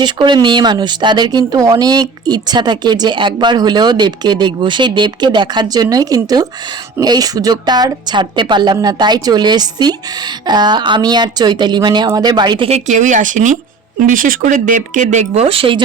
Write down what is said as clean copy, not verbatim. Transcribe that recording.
বিশেষ করে মেয়ে মানুষ, তাদের কিন্তু অনেক ইচ্ছা থাকে যে একবার হলেও দেবকে দেখব। সেই দেবকে দেখার জন্যই কিন্তু এই সুযোগটা আর ছাড়তে পারলাম না, তাই চলে এসেছি। আমি আর চৈতালি, মানে আমাদের বাড়ি থেকে কেউই আসেনি, বিশেষ করে দেবকে দেখব সেই।